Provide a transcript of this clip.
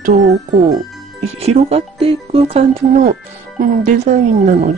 こう、広がっていく感じの、デザインなの。